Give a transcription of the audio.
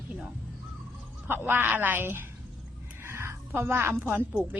พี่น้อง เพราะว่าอะไร เพราะว่าอัมพรปลูก